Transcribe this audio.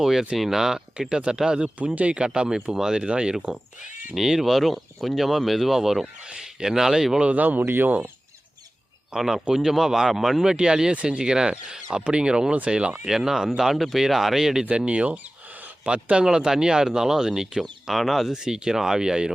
உயர்த்தினீங்கன்னா கிட்டத்தட்ட அது புஞ்சை கட்டமைப்பு மாதிரி தான் இருக்கும். நீர் வரும், கொஞ்சமாக மெதுவாக வரும். என்னால் இவ்வளவு தான் முடியும், ஆனால் கொஞ்சமாக மண்வெட்டியாலேயே செஞ்சுக்கிறேன் அப்படிங்கிறவங்களும் செய்யலாம். ஏன்னா அந்த ஆண்டு பெய்கிற அரை அடி தண்ணியும் 10 அங்குலம் தண்ணியாக இருந்தாலும் அது நிற்கும். ஆனால் அது சீக்கிரம் ஆவியாயிரும்.